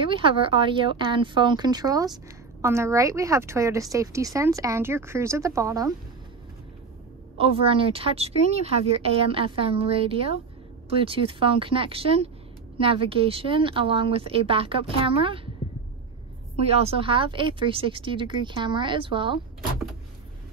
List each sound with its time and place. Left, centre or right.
0.0 s speech: centre
7.3 s a woman's voice: centre
16.6 s speech: centre